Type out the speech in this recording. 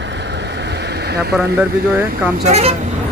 यहाँ पर अंदर भी जो है काम चल रहा है।